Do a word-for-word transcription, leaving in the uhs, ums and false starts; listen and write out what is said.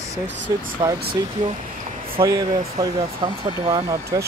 sechzehn, zwei C T O, Feuerwehr, Feuerwehr Frankfurt war Nordwest.